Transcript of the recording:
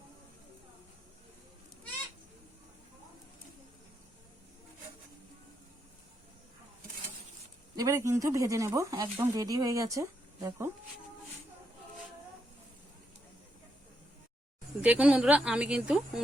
এবারে কিন্তু ভেজে নেব, একদম রেডি হয়ে গেছে। দেখো, দেখুন বন্ধুরা, আমি কিন্তু